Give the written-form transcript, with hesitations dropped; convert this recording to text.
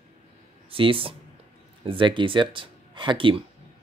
6, Zaki. 7, Hakim.